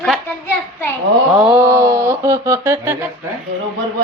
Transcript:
साखर जास्त आहे. हो. जास्त आहे? बरोबर.